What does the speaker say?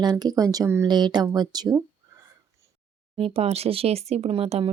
కొంచెం లేట్ అవ్వచ్చు. మీ పార్సల్ చేస్తే ఇప్పుడు మా తమ్ముడు.